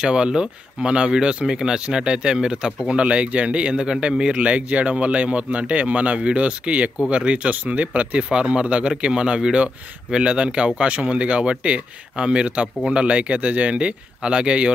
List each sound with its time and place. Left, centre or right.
0.0 s speech: right
4.4 s speech: right
8.2 s speech: right